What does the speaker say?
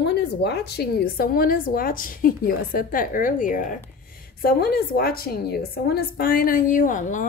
Someone is watching you. Someone is watching you. I said that earlier. Someone is watching you. Someone is spying on you online.